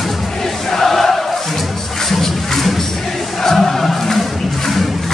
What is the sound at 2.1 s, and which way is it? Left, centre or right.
Music, centre.